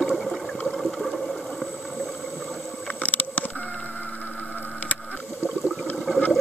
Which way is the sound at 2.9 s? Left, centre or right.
Left.